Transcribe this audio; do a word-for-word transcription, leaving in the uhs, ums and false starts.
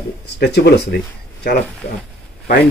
Stretchable వస్తుంది చాలా. Point.